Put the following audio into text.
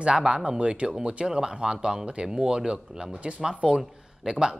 Giá bán mà 10 triệu có một chiếc là các bạn hoàn toàn có thể mua được là một chiếc smartphone để các bạn.